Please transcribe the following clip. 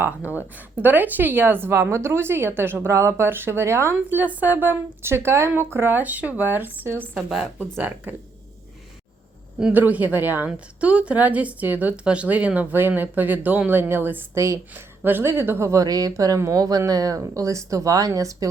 Прагнули. До речі, я з вами, друзі, я теж обрала перший варіант для себе. Чекаємо кращу версію себе у дзеркалі. Другий варіант. Тут радістю йдуть важливі новини, повідомлення, листи, важливі договори, перемовини, листування, спілкування.